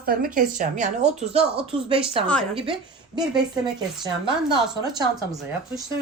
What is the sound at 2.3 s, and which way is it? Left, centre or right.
A woman's voice, centre.